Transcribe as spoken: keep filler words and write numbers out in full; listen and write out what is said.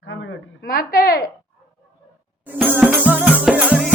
మాతే.